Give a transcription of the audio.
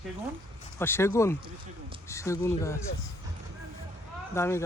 সেগুন। ও সেগুন, সেগুন গাছ, দামি।